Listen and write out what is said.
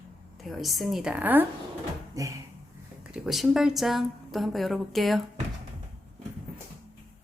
되어 있습니다. 네. 그리고 신발장 또 한번 열어볼게요.